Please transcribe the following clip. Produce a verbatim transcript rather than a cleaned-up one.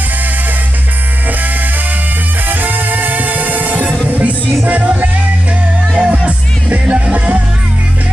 Y si muero lejos del amor.